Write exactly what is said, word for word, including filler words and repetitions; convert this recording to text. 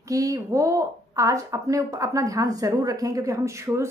कि वो आज अपने ऊपर अपना ध्यान ज़रूर रखें, क्योंकि हम शुरू।